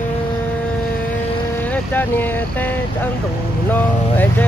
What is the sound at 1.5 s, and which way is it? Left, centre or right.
Speech, centre.